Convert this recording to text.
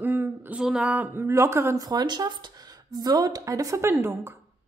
so einer lockeren Freundschaft wird eine Verbindung.